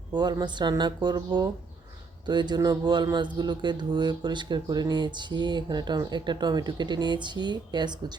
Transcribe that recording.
বোয়াল মাছ রান্না করব। তো এই জন্য বোয়াল মাছগুলোকে ধুয়ে পরিষ্কার করে নিয়েছি। এখানে একটা টমেটো কেটে নিয়েছি, পেঁয়াজ কুচি।